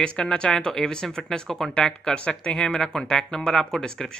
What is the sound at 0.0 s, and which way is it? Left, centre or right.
Speech, left.